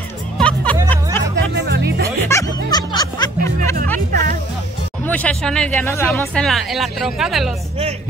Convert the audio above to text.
El menonita. El menonita. Muchachones, ya nos vamos en la troca de los...